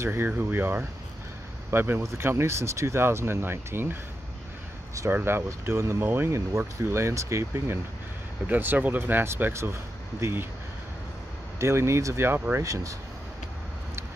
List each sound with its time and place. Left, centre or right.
0.0 s speech: right
5.1 s speech: right
6.9 s speech: right
8.5 s speech: right
11.5 s speech: right
12.6 s speech: right